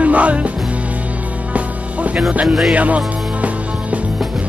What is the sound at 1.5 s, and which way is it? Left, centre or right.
Music, right.